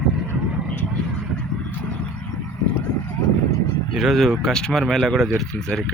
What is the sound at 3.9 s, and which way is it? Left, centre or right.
Speech, centre.